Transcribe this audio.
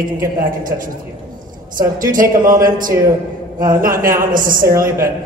Can get back in touch with you. So do take a moment to, not now necessarily, but